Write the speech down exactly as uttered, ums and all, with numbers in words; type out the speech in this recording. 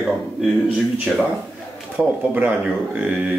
Żywiciela po pobraniu.